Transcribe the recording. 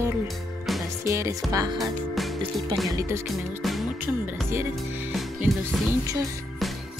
Brasieres, fajas, estos pañuelitos que me gustan mucho, brasieres y los cinchos.